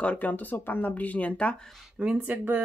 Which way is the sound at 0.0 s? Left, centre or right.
Left.